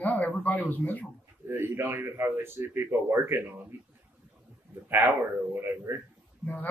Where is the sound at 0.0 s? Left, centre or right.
Left.